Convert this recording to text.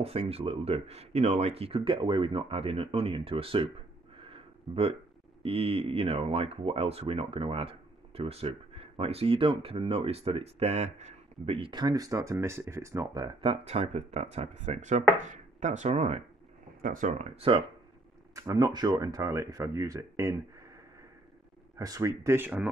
Things little do. You know, like you could get away with not adding an onion to a soup, but you know, like what else are we not going to add to a soup? Like, so you don't kind of notice that it's there, but you kind of start to miss it if it's not there. That type of thing. So that's all right. That's all right. So I'm not sure entirely if I'd use it in a sweet dish. I'm not